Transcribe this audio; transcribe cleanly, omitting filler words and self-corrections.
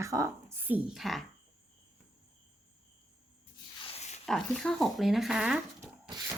ข้อ 4 ค่ะ ต่อที่ข้อ 6 เลยนะคะ